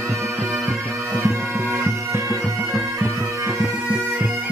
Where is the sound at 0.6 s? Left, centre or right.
Right.